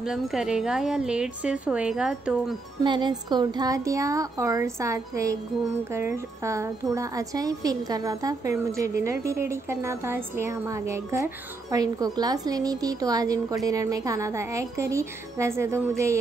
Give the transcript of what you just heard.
Problem करेगा या late से सोएगा। तो मैंने इसको उठा दिया और साथ में घूम कर थोड़ा अच्छा ही फील कर रहा था। फिर मुझे डिनर भी रेडी करना था, इसलिए हम आ गए घर और इनको क्लास लेनी थी। तो आज इनको डिनर में खाना था एग करी। वैसे तो मुझे ये